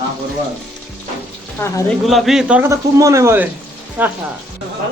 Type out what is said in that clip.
আরে গোলাপি, তোর কথা খুব মনে পড়ে। আহা।